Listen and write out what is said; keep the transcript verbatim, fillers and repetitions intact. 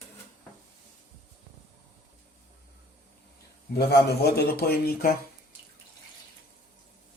Wlewamy wodę do pojemnika.